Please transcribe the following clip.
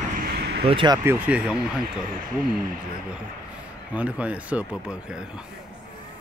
火车标志向汉过去，我毋一个过去，啊，你看会色薄薄起来看。